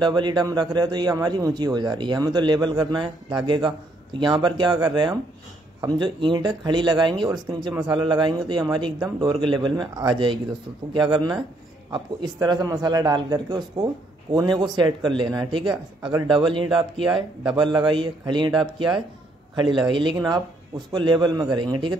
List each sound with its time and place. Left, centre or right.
0.0 s a man's voice: centre